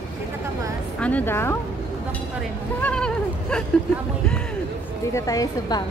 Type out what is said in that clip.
Kahit nakamas. Ano daw? Bango pa rin. Amoy. Dito tayo sa